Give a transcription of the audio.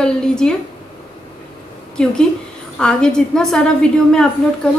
कर लीजिए, क्योंकि आगे जितना सारा वीडियो मैं अपलोड करूँ।